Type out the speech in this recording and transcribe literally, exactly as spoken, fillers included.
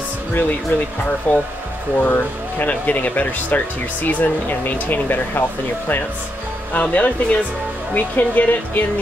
Really, really powerful for kind of getting a better start to your season and maintaining better health in your plants. Um, the other thing is we can get it in